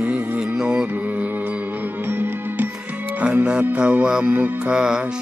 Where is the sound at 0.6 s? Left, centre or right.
Centre.